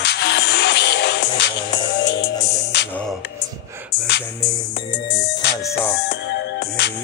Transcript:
They got a lot of niggas knock that nigga off. Let that nigga, nigga, cock off. Nigga.